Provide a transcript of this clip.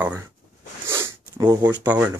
More horsepower and a